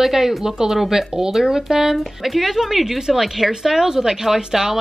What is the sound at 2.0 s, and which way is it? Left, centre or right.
A woman's voice, centre.